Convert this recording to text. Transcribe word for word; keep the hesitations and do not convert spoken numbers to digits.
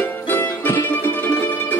(no speech)